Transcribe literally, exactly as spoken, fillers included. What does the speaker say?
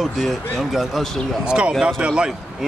Did. And we got us shit. We got It's called About That Life.